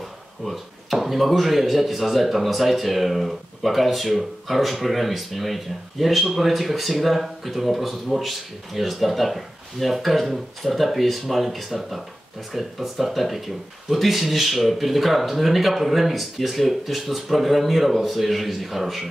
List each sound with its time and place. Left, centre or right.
0.5 s speech: centre